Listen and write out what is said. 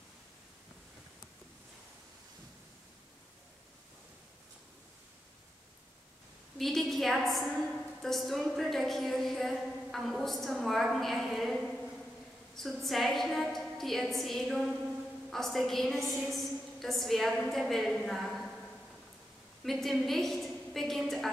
Wie die Kerzen das Dunkel der Kirche am Ostermorgen erhellen, so zeichnet die Erzählung aus der Genesis das Werden der Welt nach. Mit dem Licht beginnt